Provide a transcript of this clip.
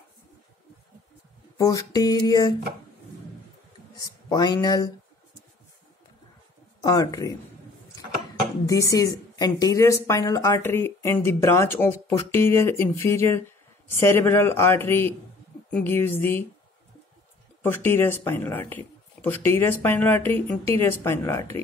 Posterior spinal artery. This is anterior spinal artery, and the branch of posterior inferior cerebral artery gives the posterior spinal artery. Posterior spinal artery, anterior spinal artery.